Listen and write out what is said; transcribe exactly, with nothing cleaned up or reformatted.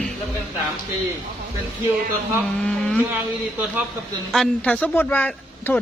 รับประกันสามปี เป็น Q ตัวท็อป Q L E D ตัวท็อปครับตัวนี้ อันถ้าสมมติว่าโทษ